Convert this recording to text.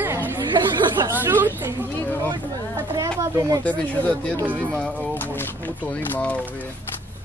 Tomo, tebi ću dati jednu, ima ovu, u tom ima ove.